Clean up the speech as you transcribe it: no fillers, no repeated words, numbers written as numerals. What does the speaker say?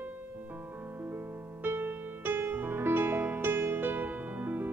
(no speech)